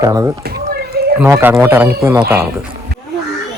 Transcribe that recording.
കാണുന്നത്. നോക്കാം, അങ്ങോട്ട് ഇറങ്ങിപ്പോയി നോക്കാം നമുക്ക്.